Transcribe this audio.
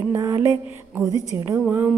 பின்னாலே குதிச்சிடுவான்.